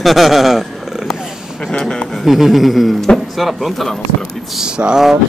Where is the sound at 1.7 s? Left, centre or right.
Centre.